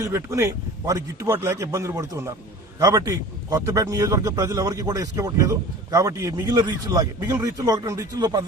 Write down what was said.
పెట్టుకుని వారి గిట్టుబాటు లేక ఇబ్బందులు పడుతున్నారు. కాబట్టి కొత్తపేట నియోజకవర్గ ప్రజలు ఎవరికి కూడా ఇసుక ఇవ్వట్లేదు. కాబట్టి మిగిలిన రీచ్లాగే మిగిలిన రీచ్ల్లో ఒకటి రెండు రీచ్ల్లో.